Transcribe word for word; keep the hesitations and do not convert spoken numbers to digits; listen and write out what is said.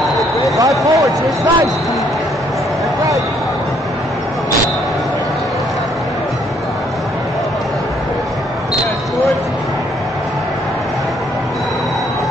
Drive forward, change sides. That's right. Yeah, George.